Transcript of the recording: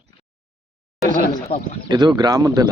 ಇದು ಗ್ರಾಮದಲ್ಲಿ.